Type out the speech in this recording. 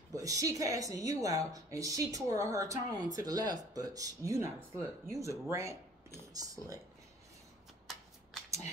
But she casting you out and she twirl her tongue to the left, but you not a slut. You's a rat bitch slut.